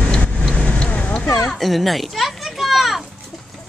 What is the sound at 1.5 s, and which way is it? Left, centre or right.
Children playing, centre.